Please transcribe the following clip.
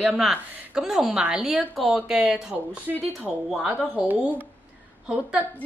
音啦。咁同埋呢一個嘅圖書啲圖畫都好好得意。